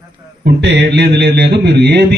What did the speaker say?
ఉంటే లేదు లేదు లేదు, మీరు ఏది